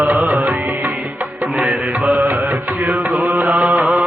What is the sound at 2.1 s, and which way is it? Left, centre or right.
Music, right.